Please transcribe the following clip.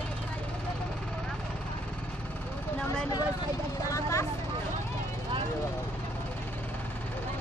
Não, mas não vou sair daqui agora.